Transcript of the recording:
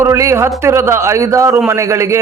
ಉರುಳಿ ಹತ್ತಿರದ ಐದಾರು ಮನೆಗಳಿಗೆ.